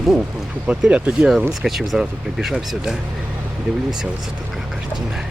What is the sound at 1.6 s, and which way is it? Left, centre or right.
Speech, centre.